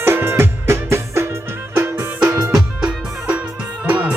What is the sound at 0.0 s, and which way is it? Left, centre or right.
Music, right.